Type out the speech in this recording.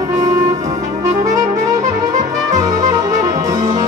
(no speech)